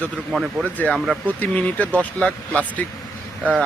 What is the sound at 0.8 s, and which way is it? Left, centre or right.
Speech, left.